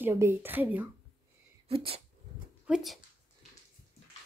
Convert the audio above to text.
Il obéit très bien. Vout, vout.